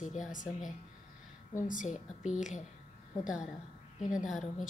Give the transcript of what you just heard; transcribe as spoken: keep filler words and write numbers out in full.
आज़म हैं, उनसे अपील है, खुदारा इन अदारों में।